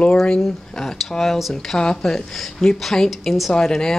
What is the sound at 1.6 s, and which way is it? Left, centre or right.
Speech, centre.